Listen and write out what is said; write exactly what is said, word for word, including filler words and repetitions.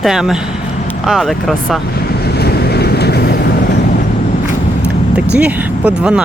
Теми. Але краса. Такі по дванадцять.